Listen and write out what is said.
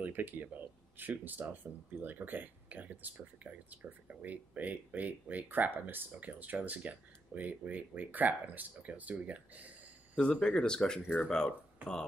Really picky about shooting stuff and be like, okay, gotta get this perfect, gotta get this perfect. Wait, wait, wait, wait, crap, I missed it. Okay, let's try this again. Wait, wait, wait, crap, I missed it. Okay, let's do it again. There's a bigger discussion here about